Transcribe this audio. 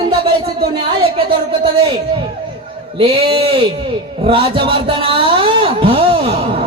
ಗಳಿಸಿದ್ದು ನ್ಯಾಯಕ್ಕೆ ದೊರಕುತ್ತದೆ. ಲೇ ರಾಜವರ್ಧನ.